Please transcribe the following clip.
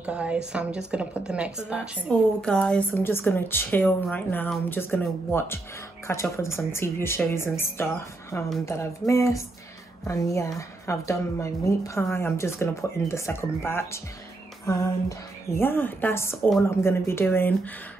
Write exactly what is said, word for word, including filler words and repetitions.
Guys, so I'm just gonna put the next batch in. All guys, I'm just gonna chill right now. I'm just gonna watch, catch up on some T V shows and stuff um, that I've missed. And yeah, I've done my meat pie. I'm just gonna put in the second batch, and yeah, that's all I'm gonna be doing.